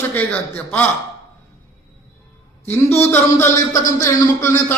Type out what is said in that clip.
ಕೈಗಾಗ್ತೀಯಪ್ಪ? ಹಿಂದೂ ಧರ್ಮದಲ್ಲಿರ್ತಕ್ಕಂಥ ಹೆಣ್ಣು ಮಕ್ಕಳನ್ನೇ.